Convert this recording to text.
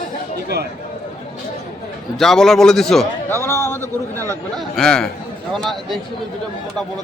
যা বলার বলে দিছো। আমাদের গরু কিনা লাগবে না। হ্যাঁ। এখন দেখছি যে দুটো মোটা বড়।